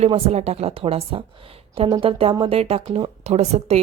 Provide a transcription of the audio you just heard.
मसाला टाकला थोडासा. त्यानंतर त्यामध्ये टाकलं थोडंसं तेल.